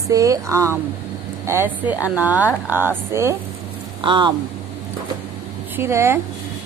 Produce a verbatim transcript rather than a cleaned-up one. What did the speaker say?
से आम, ऐ से अनार, आ से आम। फिर है।